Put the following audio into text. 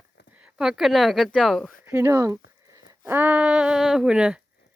ผักคะน้าเขาเจ้า พี่น้อง พุ้นน่ะ